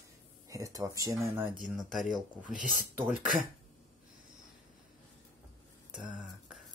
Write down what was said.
Это вообще, наверное, один на тарелку влезет только. Так.